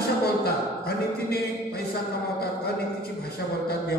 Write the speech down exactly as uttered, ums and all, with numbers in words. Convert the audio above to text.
बोलतात, अनितीने पैसा कमावतात, अनितीची भाषा बोलतात.